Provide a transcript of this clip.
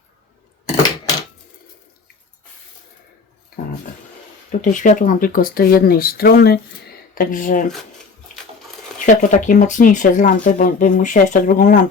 Tak. Tutaj światło mam tylko z tej jednej strony, także światło takie mocniejsze z lampy, bo bym musiała jeszcze drugą lampę.